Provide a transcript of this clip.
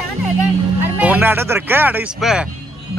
Phone आड़े धर के आड़े इस पे।